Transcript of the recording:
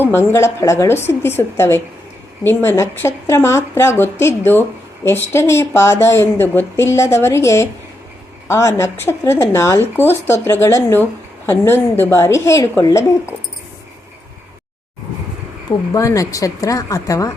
ಮಂಗಳ ಫಲಗಳು ಸಿದ್ಧಿಸುತ್ತವೆ. ನಿಮ್ಮ ನಕ್ಷತ್ರ ಮಾತ್ರ ಗೊತ್ತಿದ್ದು ಎಷ್ಟನೆಯ ಪಾದ ಎಂದು ಗೊತ್ತಿಲ್ಲದವರಿಗೆ ಆ ನಕ್ಷತ್ರದ ನಾಲ್ಕೂ ಸ್ತೋತ್ರಗಳನ್ನು 11 ಬಾರಿ ಹೇಳಿಕೊಳ್ಳಬೇಕು. ಪುಬ್ಬ ನಕ್ಷತ್ರ ಅಥವಾ.